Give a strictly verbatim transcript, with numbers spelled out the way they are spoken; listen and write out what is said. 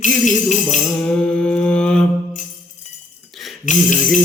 ಇಳಿದು ಬಾ. ನಿನಗೆ.